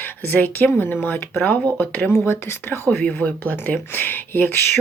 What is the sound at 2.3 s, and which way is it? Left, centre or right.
Speech, left.